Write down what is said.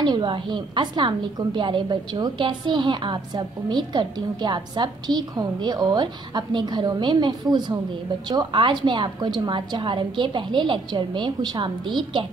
रहीम। अस्सलाम वालेकुम प्यारे बच्चों, कैसे हैं आप सब? उम्मीद करती हूँ कि आप सब ठीक होंगे और अपने घरों में महफूज होंगे। बच्चों, आज मैं आपको जमात चहारम के पहले लेक्चर में खुशामदीद कहती।